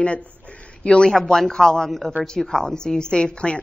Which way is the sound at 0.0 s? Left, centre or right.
Left.